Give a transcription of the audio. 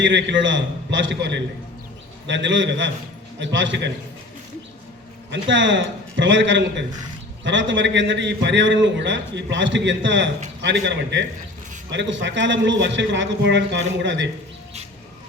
20 కిలోల ప్లాస్టిక్ వాళ్ళు వెళ్ళాయి. దాన్ని తెలియదు కదా అది ప్లాస్టిక్ అని, అంత ప్రమాదకరంగా ఉంటుంది. తర్వాత మనకి ఏంటంటే ఈ పర్యావరణంలో కూడా ఈ ప్లాస్టిక్ ఎంత హానికరం అంటే మనకు సకాలంలో వర్షాలు రాకపోవడానికి కారణం కూడా అదే.